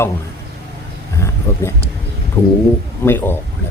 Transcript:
องนะฮะพวกเนี้ย ถูไม่ออกนะ